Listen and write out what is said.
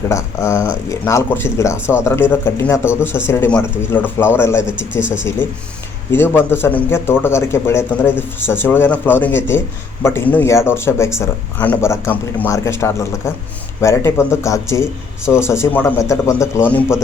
ಗಿಡ, 4 ವರ್ಷದ ಗಿಡ. ಸೊ ಅದರಲ್ಲಿರೋ ಕಡ್ಡಿನ ತೆಗೆದು ಸಸಿ ರೆಡಿ ಮಾಡ್ತೀವಿ. ಇಲ್ಲಿ ನೋಡಿ, ಫ್ಲವರ್ ಎಲ್ಲ ಇದೆ ಚಿಕ್ಕ ಚಿಕ್ಕ ಸಸಿಲಿ. ಇದು ಬಂದು ಸರ್ ನಿಮಗೆ ತೋಟಗಾರಿಕೆ ಬೆಳೆ ಅಂತಂದರೆ ಇದು ಸಸಿ ಒಳಗೇನೋ ಫ್ಲವರಿಂಗ್ ಐತಿ, ಬಟ್ ಇನ್ನೂ 2 ವರ್ಷ ಬೇಕು ಸರ್ ಹಣ್ಣು ಬರೋಕೆ, complete market start ಆಗ್ಲಿಕ್ಕೆ. ವೆರೈಟಿ ಬಂದು ಕಾಗಜಿ. ಸೊ ಸಸಿ ಮಾಡೋ ಮೆಥಡ್ ಬಂದು ಕ್ಲೋನಿಂಗ್ ಪದ್ಧತಿ.